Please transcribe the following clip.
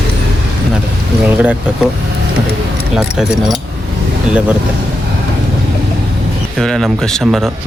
ನೋಡಿ, ಇಲ್ಲಿ ಒಳಗಡೆ ಹಾಕ್ಬೇಕು. ನೋಡಿ, ಇಲ್ಲಿ ಹಾಕ್ತಾ ಇದ್ದೀನಲ್ಲ, ಇಲ್ಲೇ ಬರುತ್ತೆ. ಇವರೇ ನಮ್ಮ ಕಸ್ಟಮರು.